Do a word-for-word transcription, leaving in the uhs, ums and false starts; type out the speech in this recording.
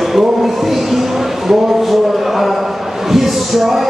Lord, we thank you, Lord, for uh, his stripe.